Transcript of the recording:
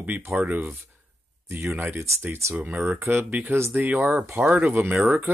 Be part of the United States of America because they are part of America.